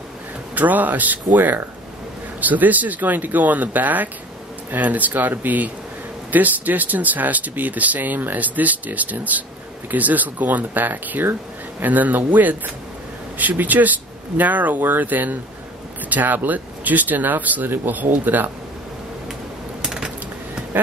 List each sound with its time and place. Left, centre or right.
0.6 s speech: right
19.8 s a sound: centre
20.7 s speech: right